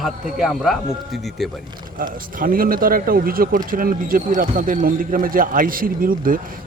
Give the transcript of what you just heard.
হাত থেকে আমরা মুক্তি দিতে পারি। স্থানীয় নেতারা একটা অভিযোগ করছিলেন বিজেপির আপনাদের নন্দীগ্রামে যে আইসির বিরুদ্ধে।